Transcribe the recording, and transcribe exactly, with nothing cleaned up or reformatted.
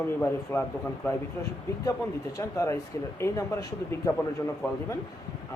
বাড়ি, ফ্ল্যাট, দোকান ক্রয় বিক্রয় বিজ্ঞাপন দিতে চান, তারা স্ক্রিনের এই নাম্বারে শুধু বিজ্ঞাপনের জন্য কল দিবেন।